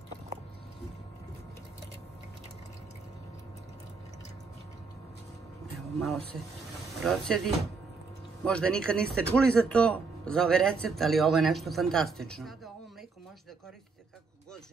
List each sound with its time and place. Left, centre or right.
5.9 s a man's voice: centre